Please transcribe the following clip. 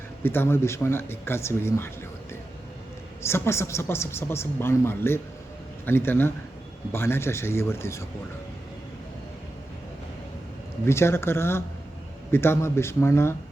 पितामह भीष्मांना एकाच वेळी मारले होते. सपासप सपासप सपासप बाण मारले आणि त्यांना बाणाच्या शय्येवरती झोपवलं. विचार करा, पितामह भीष्मांना.